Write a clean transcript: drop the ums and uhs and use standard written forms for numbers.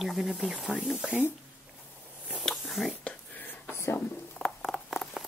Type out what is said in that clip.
You're gonna be fine, okay? All right. So.